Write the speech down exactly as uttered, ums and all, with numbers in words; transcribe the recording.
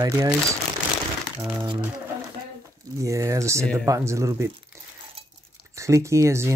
Radios. Um, yeah, as I said, the Yeah. button's a little bit clicky, as in.